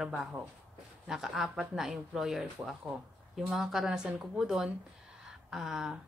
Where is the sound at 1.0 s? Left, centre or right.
Centre.